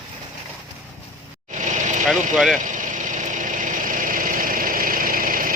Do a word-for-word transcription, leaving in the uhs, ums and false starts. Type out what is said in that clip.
ถ่ายรูปสวยเลย